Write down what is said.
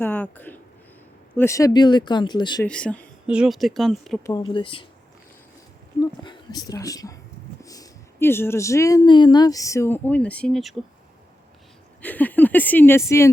Так, лише білий кант лишився. Жовтий кант пропав десь. Ну, не страшно. І жоржини на всю. Ой, насіннячко. Насіння.